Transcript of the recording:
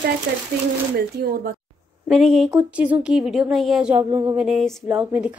Pack करती हूँ, मिलती हूँ। और बाकी मैंने यही कुछ चीज़ों की वीडियो बनाई है जो आप लोगों को मैंने इस व्लॉग में दिखा।